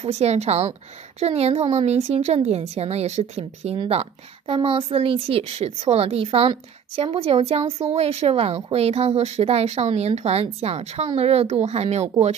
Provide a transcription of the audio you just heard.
赴现场。这年头呢，明星挣点钱呢也是挺拼的，但貌似力气使错了地方。前不久江苏卫视晚会，他和时代少年团假唱的热度还没有过。